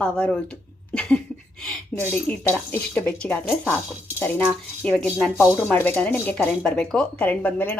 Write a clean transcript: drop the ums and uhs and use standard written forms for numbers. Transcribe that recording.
Power ಹೋಯ್ತು ನೋಡಿ. ಈ ಥರ ಇಷ್ಟು ಬೆಚ್ಚಗಾದರೆ ಸಾಕು, ಸರಿನಾ? ಇವಾಗ ಇದು ನಾನು ಪೌಡ್ರ್ ಮಾಡಬೇಕಂದ್ರೆ ನಿಮಗೆ ಕರೆಂಟ್ ಬರಬೇಕು. ಕರೆಂಟ್ ಬಂದಮೇಲೆ.